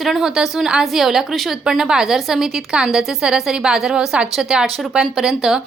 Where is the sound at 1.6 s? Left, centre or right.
Centre.